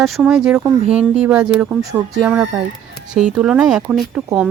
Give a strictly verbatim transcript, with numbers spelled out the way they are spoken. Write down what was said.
সময় যেরকম ভেন্ডি বা যেরকম সবজি আমরা পাই, সেই তুলনায় এখন একটু কম।